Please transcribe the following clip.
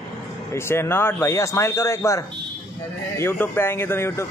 विषय नॉट. भैया, स्माइल करो एक बार. यूट्यूब पे आएंगे तुम, यूट्यूब.